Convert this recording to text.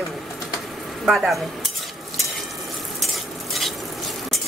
বাদামে।